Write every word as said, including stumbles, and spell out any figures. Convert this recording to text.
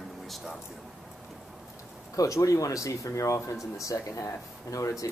And we stopped them. Coach, what do you want to see from your offense in the second half in order to